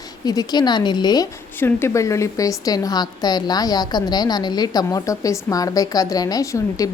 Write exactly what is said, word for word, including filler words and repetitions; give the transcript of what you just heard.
ಇದಕ್ಕೆ ನಾನಿಲ್ಲಿ ಶುಂಠಿ ಬೆಳ್ಳುಳ್ಳಿ ಪೇಸ್ಟ್ ಏನು ಹಾಕ್ತಾ ಇಲ್ಲ, ಯಾಕಂದರೆ ನಾನಿಲ್ಲಿ ಟೊಮೊಟೊ ಪೇಸ್ಟ್ ಮಾಡಬೇಕಾದ್ರೇ ಶುಂಠಿ.